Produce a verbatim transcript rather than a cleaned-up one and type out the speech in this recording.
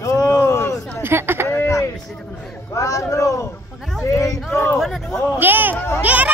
Dos, tres, cuatro, cinco. Ge, ge.